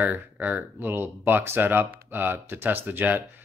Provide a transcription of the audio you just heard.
Our little buck set up to test the jet.